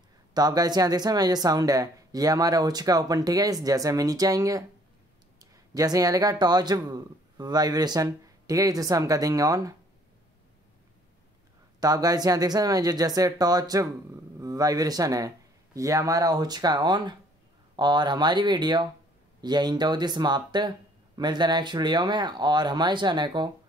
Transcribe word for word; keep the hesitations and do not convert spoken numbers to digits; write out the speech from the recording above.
तो आप गाइस यहाँ देख सकते हैं ये साउंड है ये हमारा हो चुका है ओपन, ठीक है। जैसे हमें नीचे आएंगे, जैसे यहाँ लिखा टॉर्च वाइब्रेशन, ठीक है, इसे हम कर देंगे ऑन। तो आप गाइस यहाँ देख सकते हैं जो जैसे टॉर्च वाइब्रेशन है ये हमारा हो चुका है ऑन। और हमारी वीडियो यहीं तक होती समाप्त। मिलते हैं नेक्स्ट वीडियो में, और हमारे चैनल को।